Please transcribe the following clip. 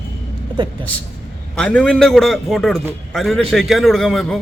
അത് തെറ്റാ. അനുവിന്റെ കൂടെ ഫോട്ടോ എടുത്തു. അനുവിനെ ഷെയ്ക്കാൻ കൊടുക്കാൻ പോയപ്പോൾ.